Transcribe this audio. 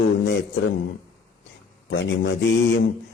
നേത്രം പനിമതിയും.